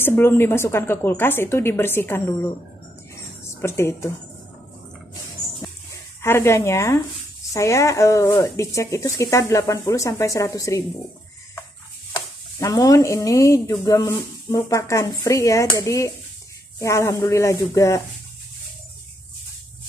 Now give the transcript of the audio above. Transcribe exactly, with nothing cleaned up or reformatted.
Sebelum dimasukkan ke kulkas itu dibersihkan dulu. Seperti itu. Harganya saya eh, dicek itu sekitar delapan puluh sampai seratus ribu. Namun ini juga merupakan free ya, jadi ya alhamdulillah juga.